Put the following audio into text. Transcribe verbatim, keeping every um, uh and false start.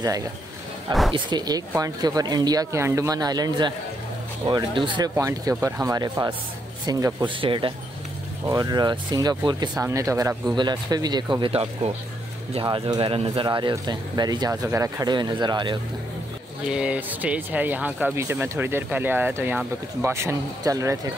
जाएगा। अब इसके एक पॉइंट के ऊपर इंडिया के अंडमान आइलैंड्स हैं और दूसरे पॉइंट के ऊपर हमारे पास सिंगापुर स्टेट है। और सिंगापुर के सामने तो अगर आप गूगल अर्थ पे भी देखोगे तो आपको जहाज़ वगैरह नज़र आ रहे होते हैं, बहरी जहाज़ वगैरह खड़े हुए नज़र आ रहे होते हैं। ये स्टेज है यहाँ का भी। जब मैं थोड़ी देर पहले आया तो यहाँ पे कुछ भाषण चल रहे थे।